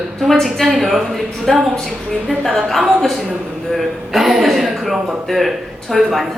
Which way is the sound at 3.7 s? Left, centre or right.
Centre.